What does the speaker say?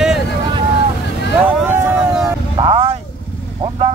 ভাই।